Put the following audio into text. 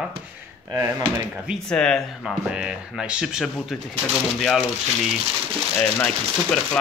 Mamy rękawice, mamy najszybsze buty tego mundialu, czyli Nike Superfly.